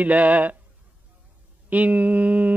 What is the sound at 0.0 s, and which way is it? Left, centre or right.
Speech, right.